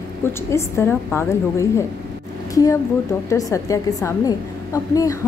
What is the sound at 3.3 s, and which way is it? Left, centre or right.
A woman's voice, centre.